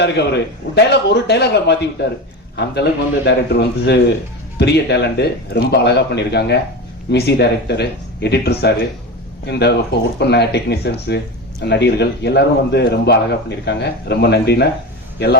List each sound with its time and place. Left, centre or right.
0.0 s a man's voice: left